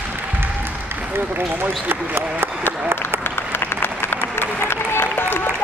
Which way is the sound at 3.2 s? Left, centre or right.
Left.